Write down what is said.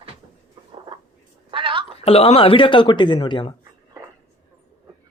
Hello ಅಮ್ಮ, video call ಕೊಟ್ಟಿದ್ದೀನಿ ನೋಡಿ ಅಮ್ಮ.